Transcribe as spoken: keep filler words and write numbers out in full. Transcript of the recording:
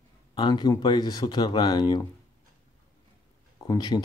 Anche un paese sotterraneo con.